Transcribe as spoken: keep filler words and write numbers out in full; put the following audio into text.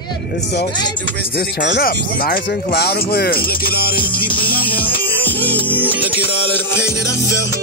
And so just turn up, nice and loud and clear. Look at all of the people I helped. Look at all of the pain that I felt.